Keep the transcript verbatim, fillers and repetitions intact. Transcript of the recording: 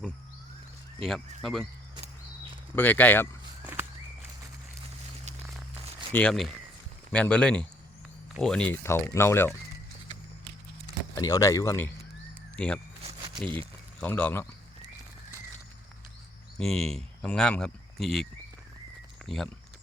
นี่ครับมาเบิ้ง เบิ้งใกล้ๆครับ นี่ครับนี่ แมนเบิร์เลยนี่ โอ้อันนี้เถาเน่าแล้ว อันนี้เอาได้อยู่ครับนี่ นี่ครับ นี่อีกสองดอกเนาะ นี่งามๆครับ นี่อีก นี่ครับ